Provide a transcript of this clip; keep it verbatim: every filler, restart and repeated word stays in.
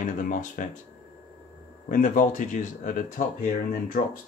Of the MOSFET. When the voltage is at the top here and then drops